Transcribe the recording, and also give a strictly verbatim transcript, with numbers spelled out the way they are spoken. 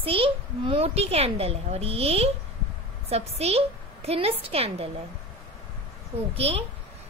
मोटी कैंडल है और ये सबसे थिनेस्ट कैंडल है। ओके।